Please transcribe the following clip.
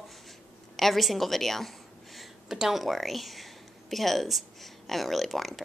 Every single video. But don't worry, because I'm a really boring person.